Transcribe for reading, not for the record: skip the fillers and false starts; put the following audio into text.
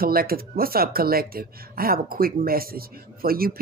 Collective. What's up, Collective? I have a quick message for you.